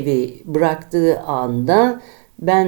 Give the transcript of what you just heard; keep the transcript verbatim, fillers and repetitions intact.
Evi bıraktığı anda ben.